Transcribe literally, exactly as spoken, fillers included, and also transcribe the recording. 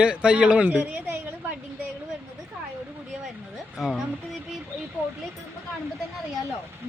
തൈകളുണ്ട്. ചെറിയ തൈകൾ, ബഡിങ് തൈകൾ വരുന്നത് കായോട് കൂടിയാ വരുന്നത്. ആ. നമുക്കിതിപ്പോ ഈ- ഈ പോട്ടിലേക്ക് കാണുമ്പോ തന്നെ അറിയാലോ.